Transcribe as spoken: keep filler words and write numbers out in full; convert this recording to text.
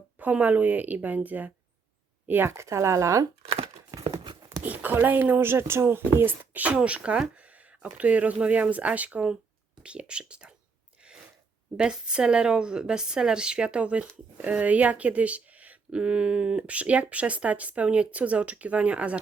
Pomaluję i będzie jak ta lala. I kolejną rzeczą jest książka, o której rozmawiałam z Aśką. Pieprzyć to. Bestsellerowy, bestseller światowy. Ja kiedyś, mm, jak przestać spełniać cudze oczekiwania, a